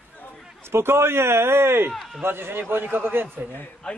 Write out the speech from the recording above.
Spokojnie, ej! Tym bardziej, że nie było nikogo więcej, nie?